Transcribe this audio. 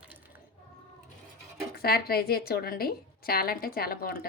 ఒకసారి ట్రై చేసి చూడండి, చాలా అంటే చాలా బాగుంటుంది.